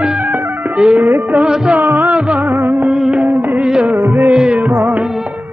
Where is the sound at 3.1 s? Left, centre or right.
Right.